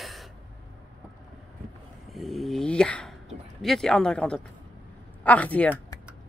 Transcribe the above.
Ja. Beauty andere kant op. Achter je.